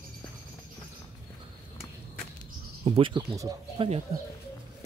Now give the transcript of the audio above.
В бочках мусор. Понятно.